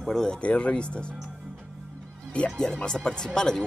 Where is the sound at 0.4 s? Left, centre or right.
Left.